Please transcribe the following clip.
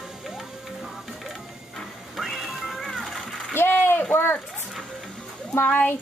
Yay, it worked! My